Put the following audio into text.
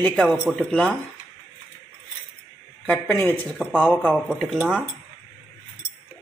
நெல்லிக்காவை போட்டுக்கலாம். கட் பண்ணி வச்சுருக்க பாவக்காவை போட்டுக்கலாம்.